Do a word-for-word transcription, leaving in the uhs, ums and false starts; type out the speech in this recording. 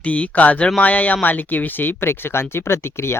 ती काजळमाया या मालिकेविषयी प्रेक्षकांची प्रतिक्रिया.